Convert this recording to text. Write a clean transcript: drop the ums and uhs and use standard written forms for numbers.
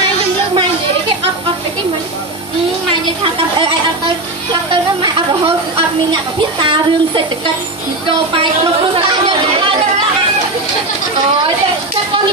ខ្ញុំលើកម៉ែនិយាយអីគេអត់អីគេម៉ែ ម៉ែនិយាយថាតាមអីឯងអត់ទៅស្លាប់ទៅនោះម៉ែអត់រហូតគឺអត់មានអ្នកពិភាក្សារឿងសេដ្ឋកិច្ចនយោបាយក្នុងគ្រួសារយើងឡើយ។ អូយតែកូន។